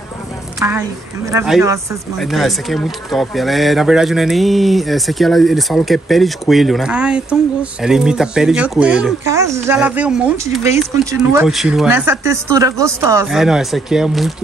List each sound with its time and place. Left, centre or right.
0.6 s a woman's voice: centre